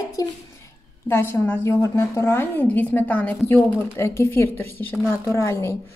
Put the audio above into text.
Далі у нас йогурт натуральний, дві сметани, йогурт, кефір, точніше, натуральний.